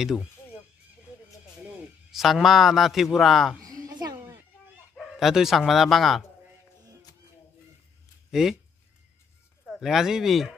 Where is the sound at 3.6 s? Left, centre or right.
Right.